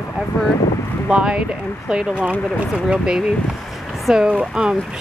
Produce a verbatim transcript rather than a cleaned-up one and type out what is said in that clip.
Ever lied and played along that it was a real baby. So um,